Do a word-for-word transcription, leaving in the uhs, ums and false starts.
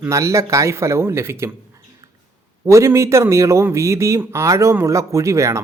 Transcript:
നല്ല കായ്ഫലവും ലഭിക്കും. ഒരു മീറ്റർ നീളവും വീതിയും ആഴവുമുള്ള കുഴി വേണം.